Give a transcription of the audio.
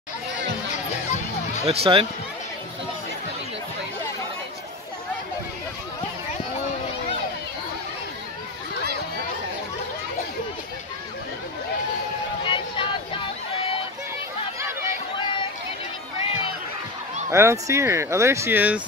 Which side? I don't see her. Oh, there she is.